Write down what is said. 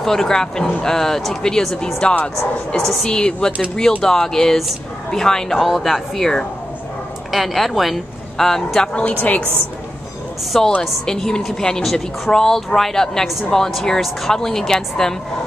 Photograph and take videos of these dogs is to see what the real dog is behind all of that fear. And Edwin definitely takes solace in human companionship. He crawled right up next to the volunteers, cuddling against them.